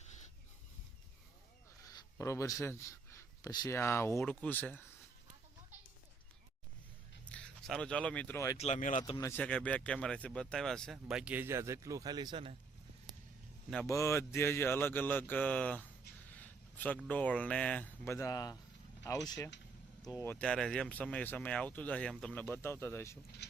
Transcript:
બરોબર છે. પછી આ હોડકું છે. સારું, ચાલો મિત્રો, એટલા મેળા તમને છે કે બે કેમેરાથી બતાવ્યા છે. બાકી હજી આ જેટલું ખાલી છે ને બધી હજી અલગ અલગ સગડોળ ને બધા આવશે, તો ત્યારે જેમ સમય સમય આવતું જાય એમ તમને બતાવતા જઈશું.